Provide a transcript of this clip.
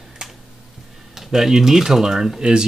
That you need to learn is